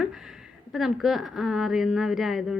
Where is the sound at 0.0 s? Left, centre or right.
Centre.